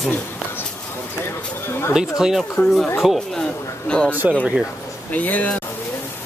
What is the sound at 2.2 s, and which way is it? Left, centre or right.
Speech, centre.